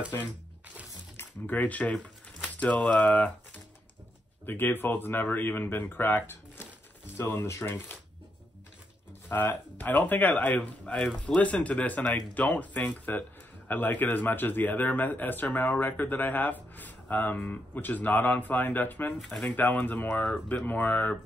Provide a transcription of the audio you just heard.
In great shape. Still, the gatefold's never even been cracked. Still in the shrink. I don't think I've listened to this, and I don't think that I like it as much as the other Esther Marrow record that I have, which is not on Flying Dutchman. I think that one's a bit more